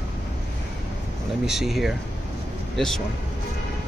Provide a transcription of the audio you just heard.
Let me see here. This one.